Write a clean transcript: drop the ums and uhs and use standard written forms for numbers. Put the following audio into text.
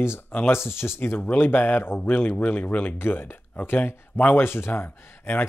Unless it's just either really bad or really, really, really good, okay? Why waste your time? And I